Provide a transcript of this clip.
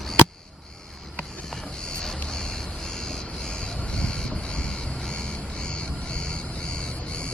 (no speech)